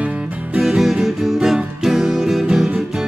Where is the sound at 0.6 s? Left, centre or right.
Centre.